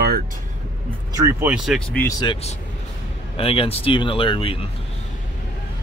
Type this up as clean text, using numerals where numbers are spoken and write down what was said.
3.6 V6. And again, Steven at Laird Wheaton.